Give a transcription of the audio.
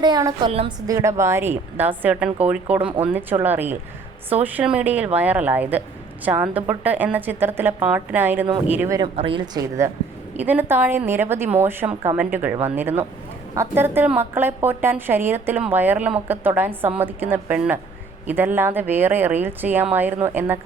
ാണ് കൊല്ലം സുധിയുടെ ഭാര്യയും ദാസേട്ടൻ കോഴിക്കോടും ഒന്നിച്ചുള്ള റീൽ സോഷ്യൽ മീഡിയയിൽ വൈറലായത്. ചാന്തുപൊട്ട് എന്ന ചിത്രത്തിലെ പാട്ടിനായിരുന്നു ഇരുവരും റീൽ ചെയ്തത്. ഇതിന് താഴെ നിരവധി മോശം കമന്റുകൾ വന്നിരുന്നു. അത്തരത്തിൽ മക്കളെ പോറ്റാൻ ശരീരത്തിലും വയറിലുമൊക്കെ തൊടാൻ സമ്മതിക്കുന്ന പെണ്ണ് ഇതല്ലാതെ വേറെ റീൽ ചെയ്യാമായിരുന്നു എന്ന.